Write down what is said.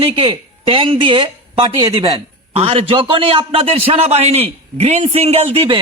Tank দিয়ে পাঠিয়ে দিবেন। আর যখনই আপনাদের সেনাবাহিনী গ্রিন সিগন্যাল দিবে।